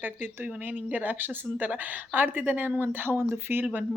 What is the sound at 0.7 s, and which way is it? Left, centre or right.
A woman's voice, right.